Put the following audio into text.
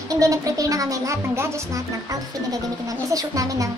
And then, nag-prepare na kami lahat ng gadgets, lahat ng outfit na gagamitin namin. Kasi shoot namin ng